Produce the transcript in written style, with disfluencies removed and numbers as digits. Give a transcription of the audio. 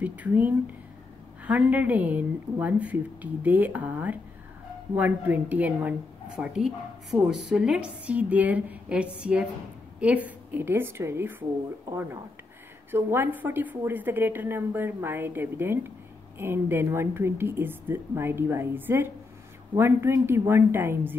Between 100 and 150 they are 120 and 144. So let's see their HCF if it is 24 or not. So 144 is the greater number, my dividend, and then 120 is my divisor. 121 times.